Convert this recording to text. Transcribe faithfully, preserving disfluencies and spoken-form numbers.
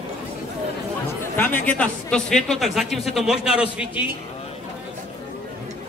Tam, jak je ta, to světlo, tak zatím se to možná rozsvítí.